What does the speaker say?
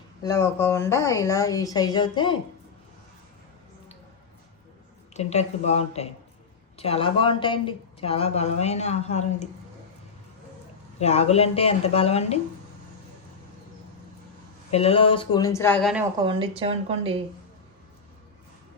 ఇలా ఒక ఉండ ఇలా ఈ సైజు అయితే తింటానికి బాగుంటాయి, చాలా బాగుంటాయండి. చాలా బలమైన ఆహారం ఇది. రాగులంటే ఎంత బలం అండి. పిల్లలు స్కూల్ నుంచి రాగానే ఒక వండ ఇచ్చామనుకోండి.